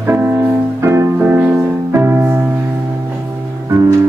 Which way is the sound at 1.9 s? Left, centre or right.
Right.